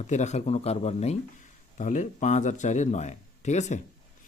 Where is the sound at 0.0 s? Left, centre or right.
Left.